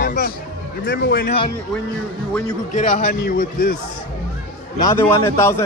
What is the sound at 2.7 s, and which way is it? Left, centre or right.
A man's voice, left.